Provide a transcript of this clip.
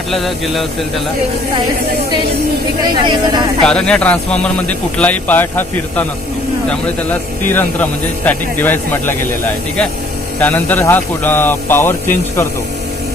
म्हटलं गेलं असेल त्याला? कारण या ट्रान्सफॉर्मर मध्ये कुठलाही पार्ट हा फिरता नसतो, त्यामुळे त्याला स्थिर यंत्र म्हणजे स्टॅटिक डिव्हाइस म्हटलं गेलेलं आहे. ठीक आहे. त्यानंतर हा पॉवर चेंज करतो.